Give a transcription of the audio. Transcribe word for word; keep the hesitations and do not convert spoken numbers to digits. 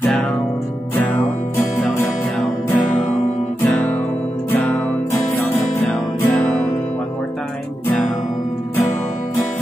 Down, down, up, down, up, down, down, down, down, up, down, up, down, down. One more time. Down, down, up.